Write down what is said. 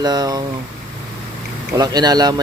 Walang inalaman.